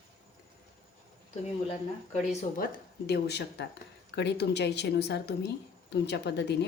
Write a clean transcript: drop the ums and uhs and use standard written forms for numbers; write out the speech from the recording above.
तुम्ही मुलांना कढीसोबत देऊ शकता. कढी तुमच्या इच्छेनुसार तुम्ही तुमच्या पद्धतीने.